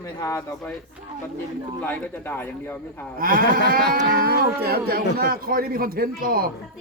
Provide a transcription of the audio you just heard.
ไม่ทาต่อไปตอนเย็นขึ้นไลน์ก็จะด่าอย่างเดียวไม่ทา อ้าวแจ๋วแจ๋วหัวหน้าคอยได้มีคอนเทนต์ต่อ